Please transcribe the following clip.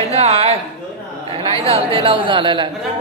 Rồi. Nãy giờ đây lâu giờ này là.